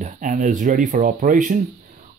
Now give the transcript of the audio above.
And is ready for operation.